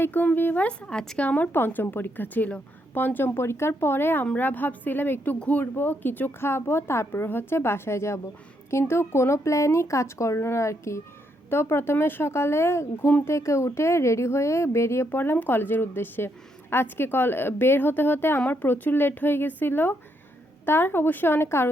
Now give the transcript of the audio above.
আলাইকুম ভিউয়ার্স, আজকে আমার পঞ্চম পরীক্ষা ছিল। পঞ্চম পরীক্ষার পরে আমরা ভাবছিলাম একটু ঘুরবো, কিছু খাবো, তারপর হচ্ছে বাসায় যাব। কিন্তু কোনো প্ল্যানই কাজ করলো না আর কি। তো প্রথমে সকালে ঘুম থেকে উঠে রেডি হয়ে বেরিয়ে পড়লাম কলেজের উদ্দেশ্যে। আজকে বের হতে হতে আমার প্রচুর লেট হয়ে গেছিলো, তার অবশ্যই অনেক কারণ।